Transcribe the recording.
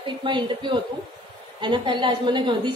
માર્કેટમાં ઇન્ટરવ્યૂ હતું, એના પહેલાં જ મને ગાંધી.